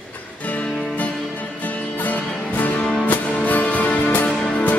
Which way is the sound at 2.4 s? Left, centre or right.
Left.